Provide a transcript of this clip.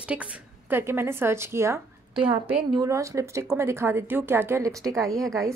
Lipsticks करके मैंने search किया तो यहाँ पे new launch lipstick को मैं दिखा देती हूँ क्या क्या लिपस्टिक आई है गाइस।